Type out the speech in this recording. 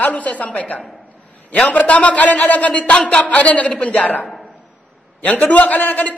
Lalu saya sampaikan. Yang pertama, kalian akan ditangkap, kalian akan dipenjara. Yang kedua, kalian akan